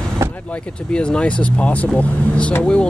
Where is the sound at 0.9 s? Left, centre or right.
Centre.